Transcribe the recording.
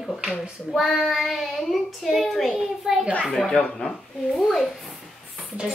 What color is One, two, three. We got four. Yellow, no? Ooh, it's Just.